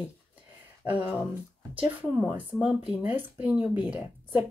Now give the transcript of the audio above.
Ce frumos! Mă împlinesc prin iubire. Se